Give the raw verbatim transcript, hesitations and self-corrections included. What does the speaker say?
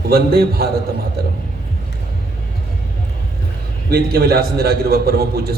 ವಂದೇ ಭಾರತ ಮಾತರಂ. ವೇದಿಕೆ ಮೇಲೆ ಆಸೀನರಾಗಿರುವ ಪರಮ ಪೂಜ್ಯ.